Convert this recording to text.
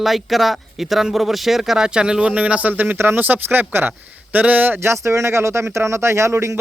Like करा, इतरांबरोबर share करा. चॅनलवर नवीन असाल तर मित्रांनो सबस्क्राईब करा. तर जास्त वेळ न घालवता मित्रांनो, आता ह्या लोडिंग.